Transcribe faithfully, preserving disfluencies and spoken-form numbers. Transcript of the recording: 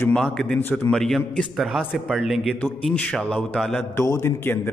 जुम्मा के दिन सूरत मरियम इस तरह से पढ़ लेंगे तो इंशाअल्लाह ताला दो दिन के अंदर।